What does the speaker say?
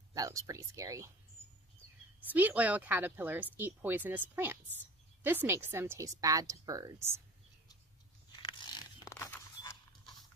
That looks pretty scary. Sweet oil caterpillars eat poisonous plants. This makes them taste bad to birds.